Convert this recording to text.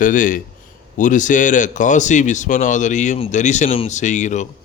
ஒரு சேர காசி விஸ்வநாதரையும் தரிசனம் செய்கிறோம்.